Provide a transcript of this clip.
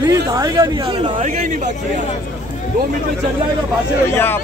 Please आएगा नहीं यार, आएगा ही नहीं बाकी यार, 2 मिनट में चल जाएगा बाकी। भैया।